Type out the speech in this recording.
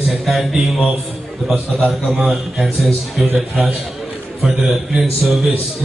Entire team of the Basavatarakam Cancer Institute and Trust for their excellent service.